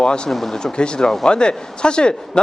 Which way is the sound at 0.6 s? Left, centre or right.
Left.